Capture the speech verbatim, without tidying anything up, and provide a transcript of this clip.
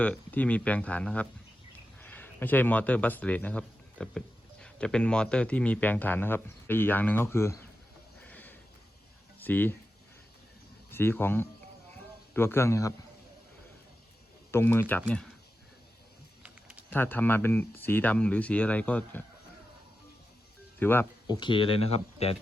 ที่มีแปลงถ่านนะครับ ไม่ใช่มอเตอร์ brushless นะครับแต่เป็น จะเป็นมอเตอร์ที่มีแปลงถ่านนะครับอีกอย่างหนึ่งก็คือ สี สีของ ตัวเครื่องเนี่ยครับ ตรงมือจับเนี่ย ถ้าทำมาเป็นสีดำหรือสีอะไรก็จะ ถือว่าโอเคเลยนะครับ แต่